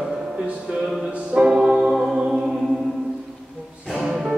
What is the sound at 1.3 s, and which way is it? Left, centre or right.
Music, centre.